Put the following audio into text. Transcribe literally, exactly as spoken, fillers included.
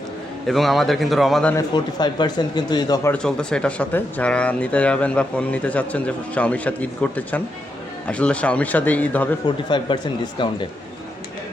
এবং আমাদের কিন্তু রমাদানে forty five percent কিন্তু ঈদ অফার চলতেছে এটার সাথে। যারা নিতে যাবেন বা ফোন নিতে চাচ্ছেন যে শাওমির সাথে ঈদ করতে চান, আসলে শাওমির সাথে ঈদ হবে forty five percent ডিসকাউন্টে।